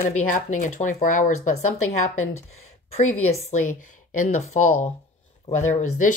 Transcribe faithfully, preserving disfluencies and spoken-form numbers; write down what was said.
To be happening in twenty-four hours, but something happened previously in the fall, whether it was this